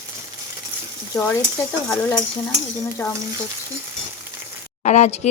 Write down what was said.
জ্বর এসছে তো ভালো লাগছে না, ওই জন্য চাউমিন করছি। আর আজকে।